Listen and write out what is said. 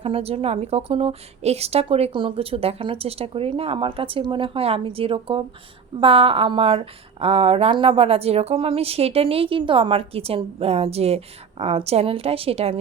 দেখানোর জন্য আমি কখনো এক্সট্রা করে কোনো কিছু দেখানোর চেষ্টা করি না। আমার কাছে মনে হয় আমি যেরকম বা আমার রান্না বাড়া যেরকম, আমি সেটা নিয়েই কিন্তু আমার কিচেন যে চ্যানেলটা সেটা আমি।